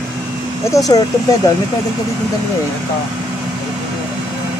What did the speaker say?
Ito sir, itong pedal, may pedal ka dito dalawa eh. Ito.